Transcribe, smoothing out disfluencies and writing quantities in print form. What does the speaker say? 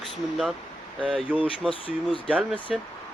Kısmından yoğuşma suyumuz gelmesin.